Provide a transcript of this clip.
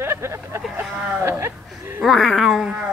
Wow.